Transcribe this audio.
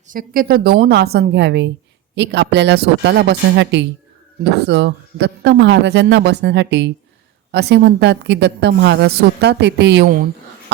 शक्यतो दोन आसन घ्यावे, एक आपल्याला स्वतःला बसण्यासाठी, दुसरं दत्त महाराजांना बसण्यासाठी. असे म्हणतात की दत्त महाराज स्वतः तेथे येऊन.